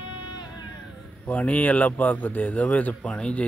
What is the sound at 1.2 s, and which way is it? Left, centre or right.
A man's voice, centre.